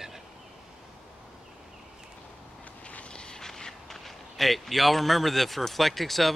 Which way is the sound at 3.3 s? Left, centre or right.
Centre.